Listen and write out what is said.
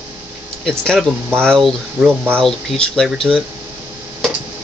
It's kind of a mild, real mild peach flavor to it.